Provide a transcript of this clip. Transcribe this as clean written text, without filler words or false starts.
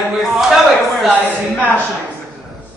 We're so excited. Smashing success.